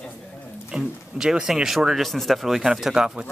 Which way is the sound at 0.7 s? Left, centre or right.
Centre.